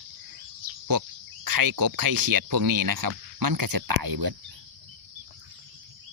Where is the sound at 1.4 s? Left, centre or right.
Right.